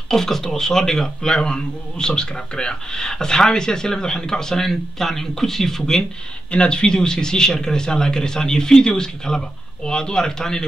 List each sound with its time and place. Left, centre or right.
0.1 s a man's voice: centre
6.5 s a man's voice: left